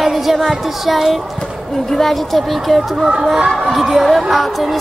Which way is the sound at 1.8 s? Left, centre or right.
Centre.